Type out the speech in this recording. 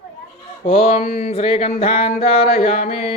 ఓం శ్రీగంధాన్ ధారయామి.